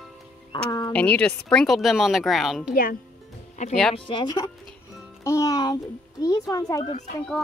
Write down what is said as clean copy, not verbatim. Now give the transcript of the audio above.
And you just sprinkled them on the ground. Yeah, I pretty much did. And these ones I did sprinkle.